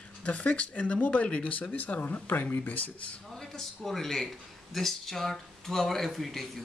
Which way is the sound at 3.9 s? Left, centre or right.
Centre.